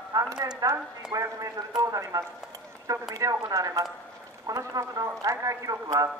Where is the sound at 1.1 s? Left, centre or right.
Right.